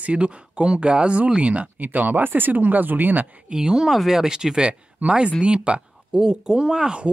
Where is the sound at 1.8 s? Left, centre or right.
Right.